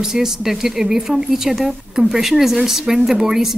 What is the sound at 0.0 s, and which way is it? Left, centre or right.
Speech, centre.